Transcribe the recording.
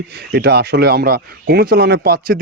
এটা আসলে আমরা কোনো চালানে পাচ্ছি।